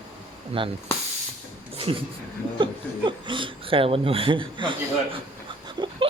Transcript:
นั่น แค่มัน กี่เฮิรตซ์